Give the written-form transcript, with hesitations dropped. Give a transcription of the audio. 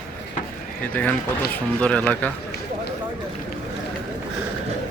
এই দেখেন কত সুন্দর এলাকা।